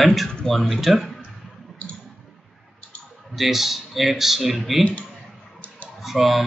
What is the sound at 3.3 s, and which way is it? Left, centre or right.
Speech, centre.